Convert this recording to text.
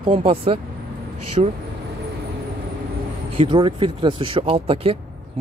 Pompası şu, hidrolik filtresi şu alttaki.